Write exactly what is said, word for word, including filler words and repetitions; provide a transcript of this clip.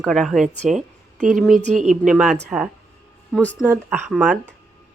করা হয়েছে তিরমিজি, ইবনে মাজাহ, মুসনাদ আহমাদ।